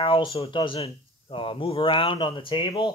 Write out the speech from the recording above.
Towel so it doesn't move around on the table.